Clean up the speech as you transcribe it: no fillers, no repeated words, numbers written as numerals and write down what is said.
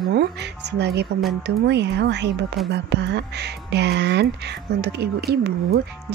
Sebagai pembantumu ya, wahai bapak-bapak. Dan untuk ibu-ibu,